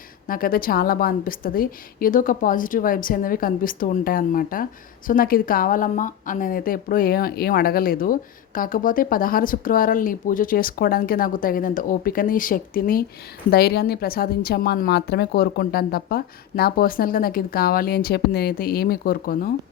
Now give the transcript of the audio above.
నాకైతే చాలా బాగా అనిపిస్తుంది. ఏదో ఒక పాజిటివ్ వైబ్స్ అనేవి కనిపిస్తూ ఉంటాయి అన్నమాట. సో నాకు ఇది కావాలమ్మా అని నేనైతే ఎప్పుడూ ఏం అడగలేదు. కాకపోతే 16 శుక్రవారాలు నీ పూజ చేసుకోవడానికి నాకు తగినంత ఓపికని, శక్తిని, ధైర్యాన్ని ప్రసాదించమ్మా అని మాత్రమే కోరుకుంటాను తప్ప నా పర్సనల్గా నాకు ఇది కావాలి అని చెప్పి నేనైతే ఏమీ కోరుకోను.